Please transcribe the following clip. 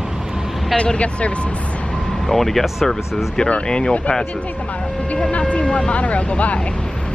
Got to go to guest services. Going to guest services, get our annual passes. We didn't take the monorail, because we have not seen one monorail go by.